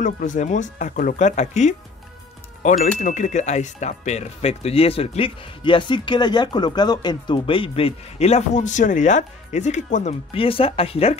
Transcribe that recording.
Lo procedemos a colocar aquí. Oh, ¿lo viste? No quiere que... Ahí está, perfecto. Y eso, el clic. Y así queda ya colocado en tu Beyblade. Y la funcionalidad es de que cuando empieza a girar,